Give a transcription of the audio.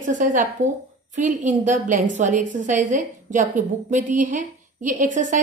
Exercise आपको fill in the blanks वाली exercise है जो आपके बुक में दी है। ये एक्सरसाइज।